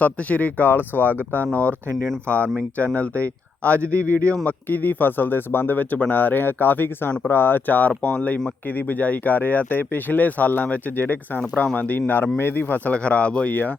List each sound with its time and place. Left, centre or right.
0.0 s speech: left
2.7 s speech: left